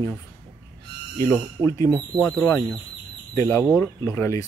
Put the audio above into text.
Y los últimos 4 años de labor los realizó.